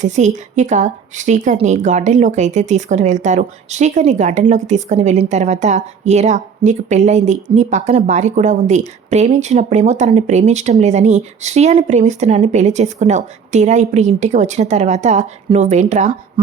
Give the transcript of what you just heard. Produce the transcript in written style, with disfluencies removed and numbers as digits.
చేసి ఇక శ్రీకర్ని గార్డెన్లోకి అయితే తీసుకొని వెళ్తారు. శ్రీకర్ని గార్డెన్లోకి తీసుకొని వెళ్ళిన తర్వాత, ఏరా నీకు పెళ్ళైంది, నీ పక్కన భార్య కూడా ఉంది, ప్రేమించినప్పుడేమో తనని ప్రేమించడం లేదని శ్రీయాని ప్రేమిస్తున్నానని పెళ్లి చేసుకున్నావు, తీరా ఇప్పుడు ఇంటికి వచ్చిన తర్వాత నువ్వేంట్రా?